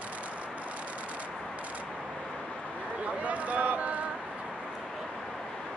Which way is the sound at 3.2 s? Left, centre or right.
Right.